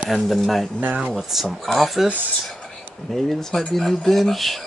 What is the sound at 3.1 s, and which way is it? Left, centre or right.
Speech, centre.